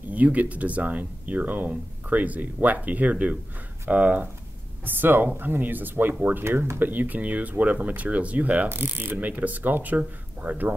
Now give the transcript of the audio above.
You get to design your own crazy, wacky hairdo. So I'm going to use this whiteboard here, but you can use whatever materials you have. You can even make it a sculpture or a drawing.